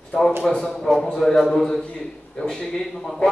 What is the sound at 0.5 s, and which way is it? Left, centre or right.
A man's voice, centre.